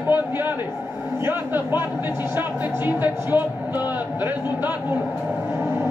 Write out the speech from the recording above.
Mondiale. Iată 47-58 rezultatul.